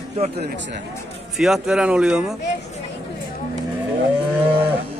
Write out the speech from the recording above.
4 dedim ikisine. Fiyat veren oluyor mu?